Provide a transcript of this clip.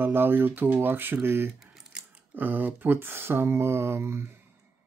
Allow you to actually put some